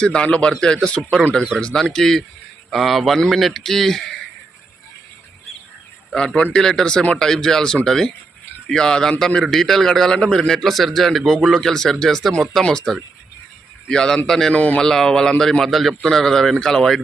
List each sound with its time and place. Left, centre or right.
0.0 s a man's voice: centre
6.1 s a man's voice: centre
14.5 s a man's voice: left
14.8 s a man's voice: centre
16.0 s a man's voice: centre